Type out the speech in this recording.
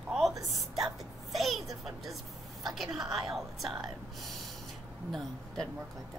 All the stuff and things if I'm just fucking high all the time. No, doesn't work like that.